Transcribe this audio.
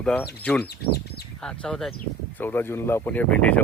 14 जून. हा, 14 जून. 14 जूनला आपण या भेंडीच्या.